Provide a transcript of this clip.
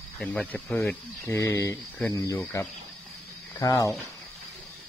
เป็นวัชพืชที่ขึ้นอยู่กับ ข้าว